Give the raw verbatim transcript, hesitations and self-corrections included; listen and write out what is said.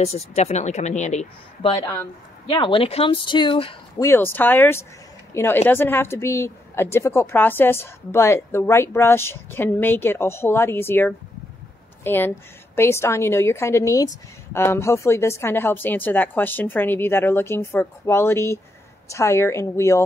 This has definitely come in handy. But um, yeah, when it comes to wheels, tires, you know, it doesn't have to be a difficult process, but the right brush can make it a whole lot easier. And based on, you know, your kind of needs, um, hopefully this kind of helps answer that question for any of you that are looking for quality tire and wheel.